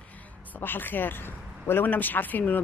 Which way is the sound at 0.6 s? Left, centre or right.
Left.